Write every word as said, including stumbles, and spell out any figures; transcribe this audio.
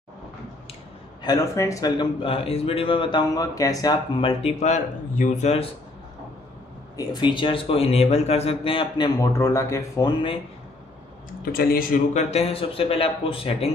Hello friends, welcome. इस video में बताऊंगा कैसे आप multiple users features को इनेबल कर सकते हैं अपने मोटोरोला के फ़ोन में। तो चलिए शुरू करते हैं। सबसे पहले आपको सेटिंग।